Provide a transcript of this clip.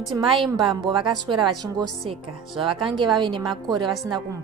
Kuti Mai Mbambo vakaswera vachingoseka zvavakange vave nemakore vasina.